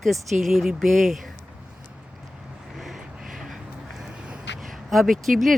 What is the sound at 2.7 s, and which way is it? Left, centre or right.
Vehicle, centre.